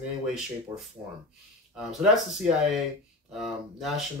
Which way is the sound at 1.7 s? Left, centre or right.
Centre.